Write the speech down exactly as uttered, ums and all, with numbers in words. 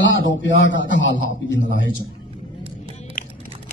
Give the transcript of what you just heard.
La do pia ka ka hal ha pi in lai chu.